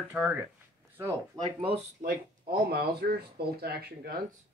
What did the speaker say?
Target. So, like all Mausers, bolt action guns,